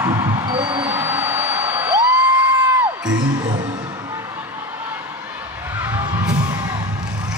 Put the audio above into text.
Game on.